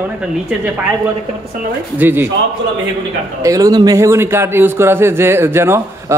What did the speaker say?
নিচের যে পায়াগুলো দেখতে পাচ্ছেন না ভাই? জি জি, সবগুলো মেহগনি কাঠ দেওয়া। এগুলো কিন্তু মেহগনি কাঠ ইউজ করা আছে, যে যেন।